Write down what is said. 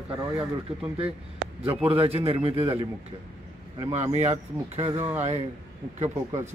करावं या दृष्टीतून ते झपूर्झाची निर्मिती झाली मुख्य. आणि मग आम्ही यात मुख्य जो आहे मुख्य फोकस.